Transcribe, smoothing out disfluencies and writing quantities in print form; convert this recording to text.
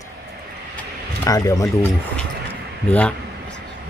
เดี๋ยวมาดู เนื้อ